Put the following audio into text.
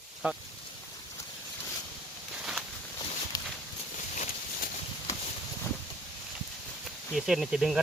กี่เส้นนี่จะดึงกั